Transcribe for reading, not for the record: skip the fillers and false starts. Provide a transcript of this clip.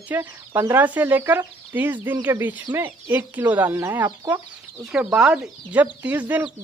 15 से लेकर 30 दिन के बीच में 1 किलो डालना है आपको। उसके बाद जब 30 दिन